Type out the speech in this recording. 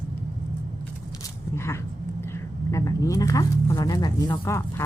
นี่ค่ะ ได้แบบนี้นะคะ พอเราได้แบบนี้เราก็พับ